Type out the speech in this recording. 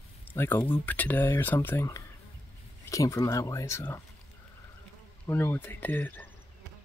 Like a loop today or something. I came from that way, so I wonder what they did.